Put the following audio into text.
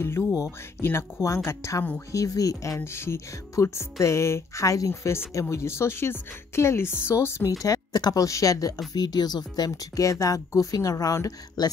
Luo inakuanga tamu hivi, and she puts the hiding face emoji. So she's clearly so smitten. The couple shared videos of them together goofing around. Let's